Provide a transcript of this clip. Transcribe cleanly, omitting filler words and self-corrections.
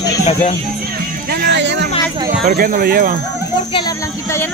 Ya no lo llevan más allá. ¿Por qué no lo llevan? Porque la Blanquita ya no.